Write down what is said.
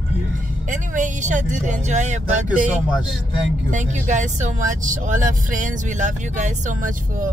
Anyway, Isha did enjoy her birthday. Thank you so much. Thank you. Thank you guys so much. All our friends, we love you guys so much for.